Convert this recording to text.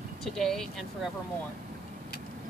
Today and forevermore.